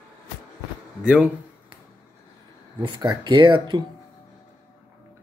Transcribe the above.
Entendeu? Vou ficar quieto.